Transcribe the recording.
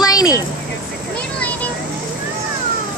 Lainey.